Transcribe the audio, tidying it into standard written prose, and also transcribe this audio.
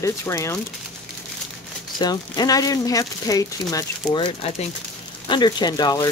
It's round. So, and I didn't have to pay too much for it. I think under $10.